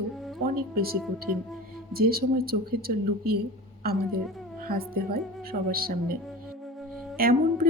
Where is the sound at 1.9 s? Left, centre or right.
Right.